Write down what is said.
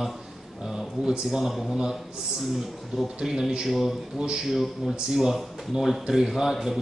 Вулиці Івана Богуна 7/3 наміченою площею 0,03 га для.